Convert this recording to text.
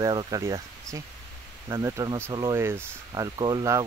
De agrocalidad, ¿sí? La nuestra no solo es alcohol, agua.